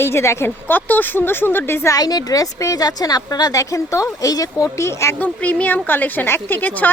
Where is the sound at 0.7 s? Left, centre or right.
Left.